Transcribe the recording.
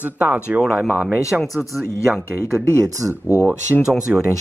是大杰欧莱玛没像这支一样给一个劣质，我心中是有点。